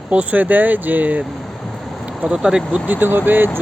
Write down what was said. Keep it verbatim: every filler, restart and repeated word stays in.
পৌঁছে দেয় যে কত তারিখ ভোট দিতে হবে।